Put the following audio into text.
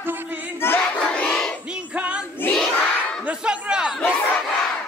Nathumli. Nathumli. Ningkhān. Ningkhān. Ngasakra. Ngasakra.